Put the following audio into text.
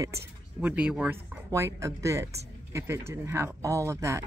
It would be worth quite a bit if it didn't have all of that